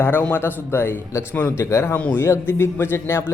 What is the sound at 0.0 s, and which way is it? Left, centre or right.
A man's voice, left.